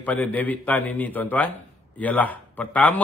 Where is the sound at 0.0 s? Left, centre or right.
Centre.